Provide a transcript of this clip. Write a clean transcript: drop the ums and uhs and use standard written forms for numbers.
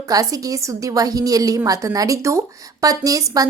ಖಾಸಗಿ ಸುದ್ದಿವಾಹಿನಿಯಲ್ಲಿ ಮಾತನಾಡಿದ್ದು, ಪತ್ನಿ ಸ್ಪಂದನ.